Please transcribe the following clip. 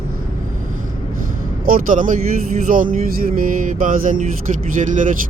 Ortalama 100, 110, 120, bazen 140, 150'lere çıkıyor.